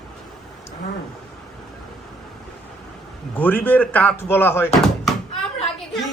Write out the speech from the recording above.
গরিবের কাঠ বলা হয় কাকে? আমরা আগে।